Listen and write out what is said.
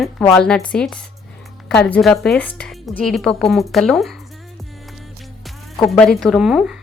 Walnut seeds, ఖర్జూర paste, జీడిపప్పు ముక్కలు, కొబ్బరి తురుము.